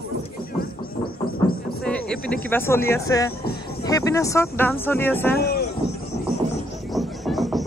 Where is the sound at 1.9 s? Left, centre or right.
Centre.